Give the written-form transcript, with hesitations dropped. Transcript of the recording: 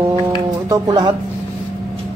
Ito po lahat.